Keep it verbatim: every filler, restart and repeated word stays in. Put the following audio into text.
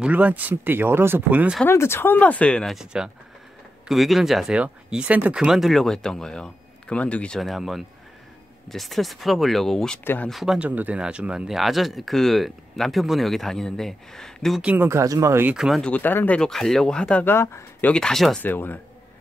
물받침대 열어서 보는 사람도 처음 봤어요, 나 진짜. 그 왜 그런지 아세요? 이 센터 그만두려고 했던 거예요. 그만두기 전에 한번 이제 스트레스 풀어보려고 오십 대 한 후반 정도 되는 아줌마인데, 아저 그 남편분은 여기 다니는데, 근데 웃긴 건 그 아줌마가 여기 그만두고 다른 데로 가려고 하다가 여기 다시 왔어요, 오늘.